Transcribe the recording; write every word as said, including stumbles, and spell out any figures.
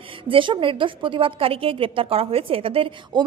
যেসব নির্দোষ প্রতিবাদকারীকে গ্রেপ্তার করা হয়েছে তাদের।